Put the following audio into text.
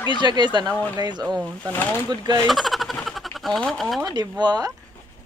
Good siya, guys, tanawa, guys, oh. Tanawa good, guys. Oh, di ba?